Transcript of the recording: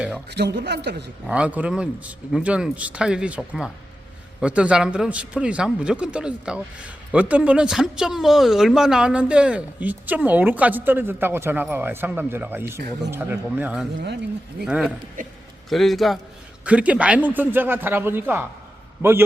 그 정도는 안 떨어지고. 아, 그러면 운전 스타일이 좋구만. 어떤 사람들은 10% 이상 무조건 떨어졌다고. 어떤 분은 3점 뭐 얼마 나왔는데 2.5로까지 떨어졌다고 전화가 와요. 상담 전화가 25톤 차를 보면. 그건 아닌 거 아니고. 예. 그러니까 그렇게 많이 먹던 차가 달아보니까 뭐.